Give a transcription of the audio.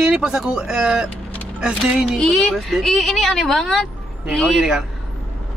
Ini pas aku SD ini. Ih, ih, ini aneh banget. Nih, kalau gini kan.